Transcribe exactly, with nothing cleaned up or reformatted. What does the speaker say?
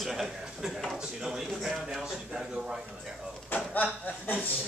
You know, when you get down Dallas, you gotta go right, and you're like, oh, crap.